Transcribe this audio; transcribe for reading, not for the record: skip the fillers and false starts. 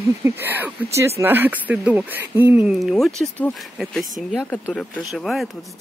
Честно, к стыду, ни имени, ни отчеству. Это семья, которая проживает вот здесь.